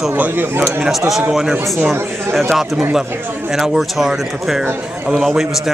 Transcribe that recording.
So what? You know what I mean? I still should go in there and perform at the optimum level. And I worked hard and prepared. My weight was down.